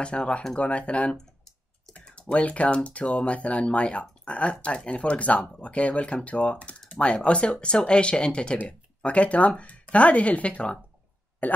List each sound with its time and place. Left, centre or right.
0.0 s speech: left
2.1 s speech: left
11.4 s speech: left